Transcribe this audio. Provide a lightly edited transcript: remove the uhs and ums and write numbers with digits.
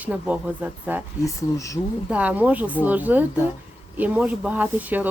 Богу за це. І служу Да, можу Богу, служити і можу багато що.